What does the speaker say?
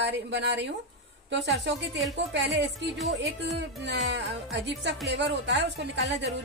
बना रही हूँ। तो सरसों के तेल को पहले इसकी जो एक अजीब सा फ्लेवर होता है उसको निकालना जरूरी।